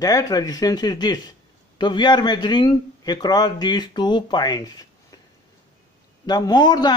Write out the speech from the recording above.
That resistance is this. So we are measuring across these 2 points. The more the